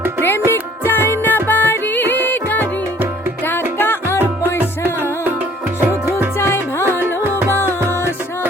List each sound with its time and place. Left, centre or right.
0.2 s music: left
3.8 s music: left
4.6 s music: right
6.3 s music: left